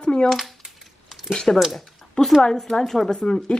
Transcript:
Atmıyor. İşte böyle. Bu slime çorbasının ilk